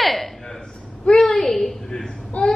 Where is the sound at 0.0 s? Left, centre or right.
Centre.